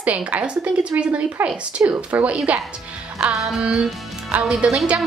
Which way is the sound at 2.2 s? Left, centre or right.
Right.